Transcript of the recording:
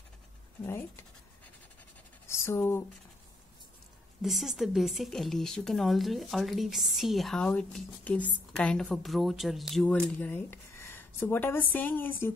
Right? So this is the basic Elish. You can already see how it gives kind of a brooch or jewel, right? So what I was saying is you